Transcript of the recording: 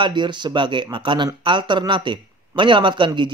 Hadir sebagai makanan alternatif, menyelamatkan gizi.